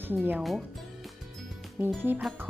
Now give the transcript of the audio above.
ขียว มีที่พักค